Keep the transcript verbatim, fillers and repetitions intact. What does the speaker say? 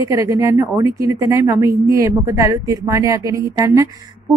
කරගෙන යන්න ඕනේ කියන තැනයි මම ඉන්නේ. මොකද අලුත් නිර්මාණයක් ගැන හිතන්න.